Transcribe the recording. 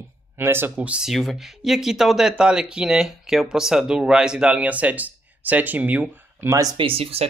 Nessa cor silver. E aqui tá o detalhe aqui, né? Que é o processador Ryzen da linha 7000, mais específico.